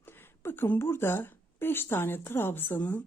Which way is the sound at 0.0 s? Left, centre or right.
Left.